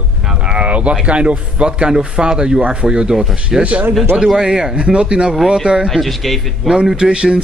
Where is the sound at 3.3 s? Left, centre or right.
Right.